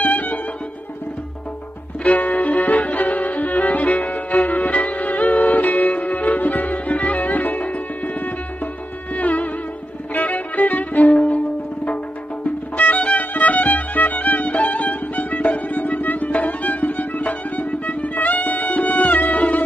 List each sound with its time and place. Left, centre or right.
0.0 s music: left
2.0 s music: left
10.1 s violin: left
11.1 s music: left